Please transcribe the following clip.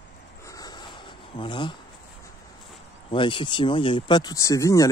Voilà. Ouais, effectivement, il n'y avait pas toutes ces vignes à